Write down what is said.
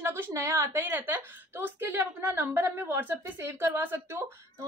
ना कुछ नया आता ही रहता है, तो उसके लिए आप अपना नंबर हमें व्हाट्सएप पे सेव करवा सकते हो।